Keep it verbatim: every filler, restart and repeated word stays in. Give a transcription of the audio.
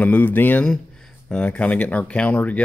Moved in, uh, kind of getting our counter together.